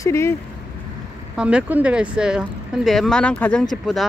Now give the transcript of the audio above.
확실히 몇 군데가 있어요. 근데 웬만한 가정집보다.